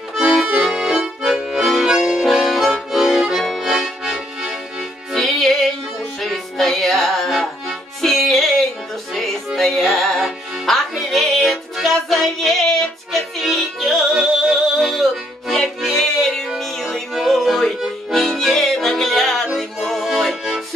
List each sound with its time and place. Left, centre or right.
0.1 s accordion: centre
2.3 s accordion: centre
5.1 s music: centre